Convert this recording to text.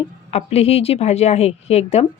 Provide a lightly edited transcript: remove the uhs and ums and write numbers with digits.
आपली ही जी भाजी आहे ही एकदम.